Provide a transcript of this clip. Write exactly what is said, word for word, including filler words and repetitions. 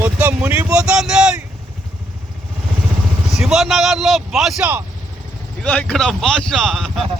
మొత్తం మునిగిపోతుంది శివనగర్ లో భాష. ఇగో ఇక్కడ భాష.